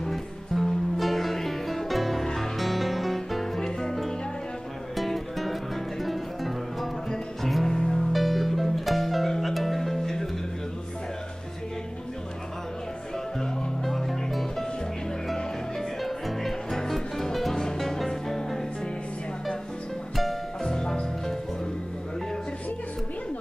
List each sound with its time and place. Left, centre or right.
0.0 s music: centre
7.7 s music: centre
8.1 s music: centre
13.4 s music: centre
16.0 s music: centre
20.6 s music: centre